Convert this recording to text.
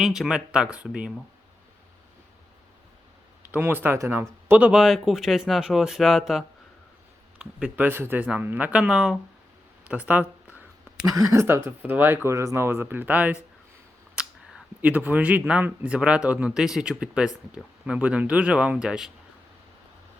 Інші ми так собі їмо. Тому ставте нам вподобайку в честь нашого свята, підписуйтесь нам на канал та ставте вподобайку, вже знову заплітаюсь. І допоможіть нам зібрати 1000 підписників. Ми будемо дуже вам вдячні.